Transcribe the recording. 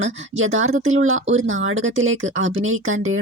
യഥാർത്ഥത്തിലുള്ള ഒരു നാടകത്തിലേക്ക് അഭിനയിക്കാൻ.